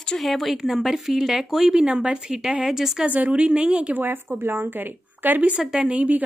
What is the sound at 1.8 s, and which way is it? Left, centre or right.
A woman's voice, right.